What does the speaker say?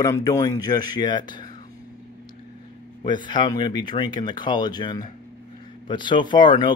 What I'm doing just yet with how I'm going to be drinking the collagen, but so far no